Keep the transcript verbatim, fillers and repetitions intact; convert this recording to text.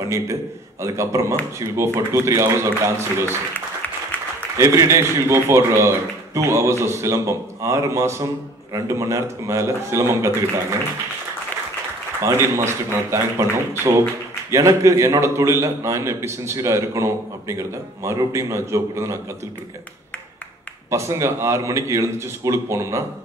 பண்ணிட்டு அதுக்கப்புறமா she will go for two three hours of dance rehearsal. Every day she will go for two hours of silambam. ஆறு மாதம் ரெண்டு மணி நேரத்துக்கு மேலே சிலம்பம் கற்றுக்கிட்டாங்க. பாண்டியன் மாஸ்டருக்கு நான் thank பண்ணணும். ஸோ எனக்கு என்னோட தொழிலில் நான் இன்னும் எப்படி சின்சியராக இருக்கணும் அப்படிங்கிறத மறுபடியும் நான் ஜோக்கிட்ட நான் கற்றுக்கிட்டு இருக்கேன். பசங்க ஆறு மணிக்கு எழுந்துச்சு ஸ்கூலுக்கு போகணும்னா.